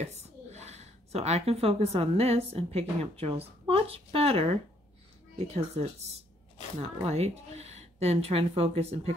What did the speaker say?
So I can focus on this and picking up drills much better because it's not white than trying to focus and pick.